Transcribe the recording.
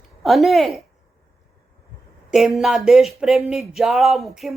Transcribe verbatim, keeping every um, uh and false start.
અને તેમના દેશપ્રેમની જ્વાળામુખી.